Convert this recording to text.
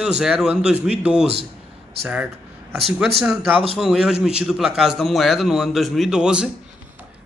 Zero, ano 2012, certo? A 50 centavos foi um erro admitido pela Casa da Moeda no ano 2012.